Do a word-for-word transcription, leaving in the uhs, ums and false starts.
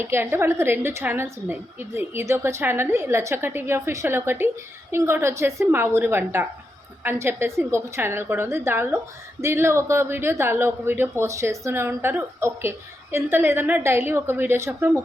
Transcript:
అంటే వాళ్ళకి రెండు ఛానల్స్ ఉన్నాయి. ఇది ఇది ఒక ఛానల్ లచ్చక్క టీవీ అఫీషియల్ ఒకటి, ఇంకోటి వచ్చేసి మా ఊరి వంట అని చెప్పేసి ఇంకొక ఛానల్ కూడా ఉంది. దానిలో దీనిలో ఒక వీడియో, దానిలో ఒక వీడియో పోస్ట్ చేస్తూనే ఉంటారు. ఓకే, ఎంత లేదన్నా డైలీ ఒక వీడియో చొప్పున.